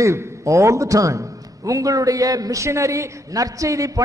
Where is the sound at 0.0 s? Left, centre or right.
Right.